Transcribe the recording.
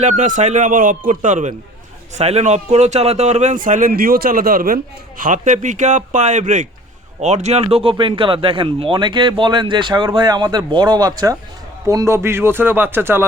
আপনার সাইলেন্ট আবার অফ করতে পারবেন, সাইলেন্ট অফ করেও চালাতে পারবেন, সাইলেন্ট দিয়েও চালাতে পারবেন। হাতে পিক আপ, পায়ে ব্রেক, অরিজিনাল ডোকো পেইন্ট কালার। দেখেন অনেকেই বলেন যে সাগর ভাই আমাদের বড় বাচ্চা, 15-20 বছরের বাচ্চা চালাবে।